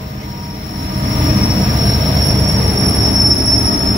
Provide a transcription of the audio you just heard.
(no speech)